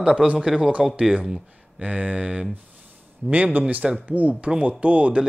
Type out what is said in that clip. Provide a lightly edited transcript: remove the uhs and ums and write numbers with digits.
Da prova, eles vão querer colocar o termo membro do Ministério Público, promotor,